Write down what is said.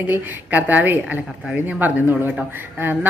കർത്താവേ, അല്ല കർത്താവേ ഞാൻ പറഞ്ഞെന്നുള്ളൂ കേട്ടോ.